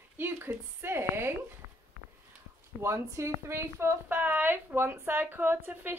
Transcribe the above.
You could sing 1, 2, 3, 4, 5. Once I caught a fish.